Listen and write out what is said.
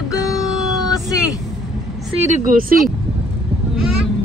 Go see. See, go see.